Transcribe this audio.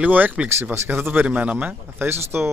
Λίγο έκπληξη βασικά, δεν το περιμέναμε. Θα είσαι στο